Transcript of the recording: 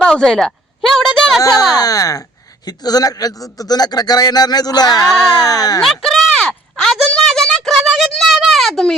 भाऊजाईला एवढं द्यायला ठेवा. हा. हिथं तसं नकरा करा येणार नाही तुला. नकरा अजून माझा नकरा बघित नाही बाळा तुम्ही.